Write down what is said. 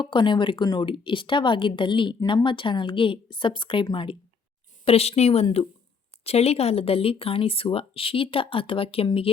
ಕೊನೆವರೆಗೂ ನೋಡಿ. ಇಷ್ಟವಾಗಿದ್ದಲ್ಲಿ ನಮ್ಮ ಚಾನಲ್ಗೆ ಸಬ್ಸ್ಕ್ರೈಬ್ ಮಾಡಿ. ಪ್ರಶ್ನೆ 1: ಚಳಿಗಾಲದಲ್ಲಿ ಕಾಣಿಸುವ ಶೀತ ಅಥವಾ ಕೆಮ್ಮಿಗೆ.